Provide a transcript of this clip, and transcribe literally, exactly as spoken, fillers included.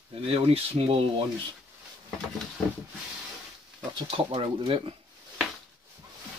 And they're only small ones. That's a copper out of it.